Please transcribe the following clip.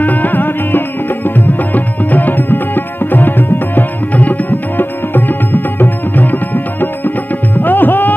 ओहो।